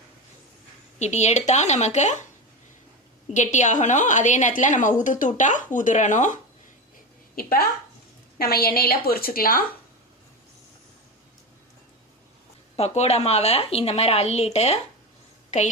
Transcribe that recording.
இப்படி எடுத்தால் நமக்கு கெட்டியாகணும். அதே நேரத்தில் நம்ம உதுத்துட்டா உதிரணும். இப்போ நம்ம எண்ணெயில் பொரிச்சுக்கலாம். பக்கோடா மாவை இந்த மாதிரி அள்ளிட்டு கையில்.